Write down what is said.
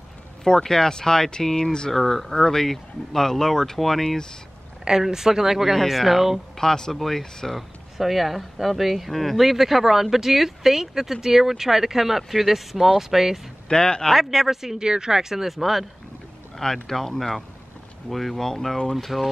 Forecast high teens or early lower 20s. And it's looking like we're gonna have snow. Possibly, so. So yeah, that'll be, leave the cover on. But do you think that the deer would try to come up through this small space? I've never seen deer tracks in this mud. I don't know. We won't know until